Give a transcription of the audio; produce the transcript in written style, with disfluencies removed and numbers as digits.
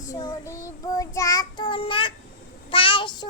শরীর বোঝাতো না।